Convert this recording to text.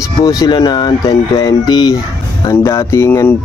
Po sila ng 10:20. Ang datingan.